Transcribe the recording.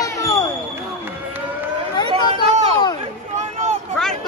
Right.